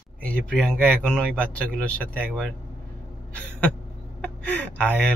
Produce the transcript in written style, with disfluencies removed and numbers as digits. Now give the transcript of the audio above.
এই যে প্রিয়াঙ্কা এখনো ওই বাচ্চাগুলোর সাথে একবার হাই।